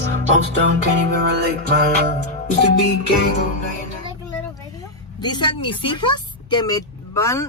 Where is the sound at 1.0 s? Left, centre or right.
Right.